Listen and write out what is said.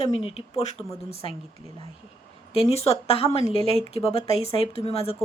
Community पोस्टमधून सांगितलेलं आहे. त्यांनी स्वतः म्हणलेले आहेत की बाबा ताईसाहेब, तुम्ही माझं.